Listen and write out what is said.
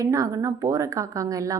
என்ன ஆகுன்னா, போகிற காக்காங்க எல்லாம்.